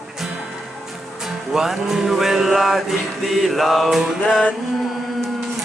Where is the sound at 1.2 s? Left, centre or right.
Centre.